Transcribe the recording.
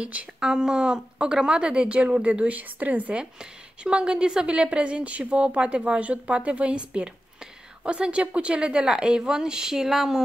Aici am o grămadă de geluri de duș strânse și m-am gândit să vi le prezint și vouă, poate vă ajut, poate vă inspir. O să încep cu cele de la Avon și l-am